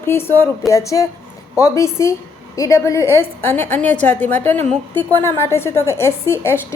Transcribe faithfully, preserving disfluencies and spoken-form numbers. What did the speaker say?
Fee સો રૂપિયા છે OBC, EWS અને અન્ય જાતિ માટે. અને મુક્તિ કોના માટે છે? તો કે એસસી, એસટી.